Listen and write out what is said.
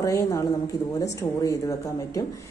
കുറേ നാൾ നമുക്കിതുപോലെ സ്റ്റോർ ചെയ്ത് വെക്കാൻ പറ്റും.